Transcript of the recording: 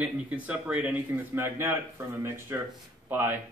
And you can separate anything that's magnetic from a mixture by